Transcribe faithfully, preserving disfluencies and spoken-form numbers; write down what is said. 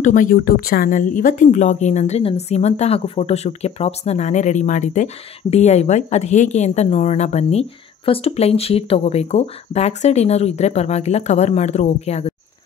To my YouTube channel. ಇವತ್ತಿನ vlog ಏನಂದರೆ, ನಾನು ಸೀಮಂತ ಹಾಗೂ ಫೋಟೋಶೂಟ್ಗೆ ಪ್ರಾಪ್ಸ್ನ ನಾನೇ ರೆಡಿ ಮಾಡಿದ್ದೆ, D I Y. ಅದು ಹೇಗೆ ಅಂತ ನೋಡೋಣ ಬನ್ನಿ. First plain sheet ತೊಗೋಬೇಕು. ಬ್ಯಾಕ್ ಸೈಡ್ ಏನಾದ್ರು ಇದ್ದರೆ ಪರವಾಗಿಲ್ಲ, ಕವರ್ ಮಾಡಿದ್ರೂ ಓಕೆ ಆಗುತ್ತೆ.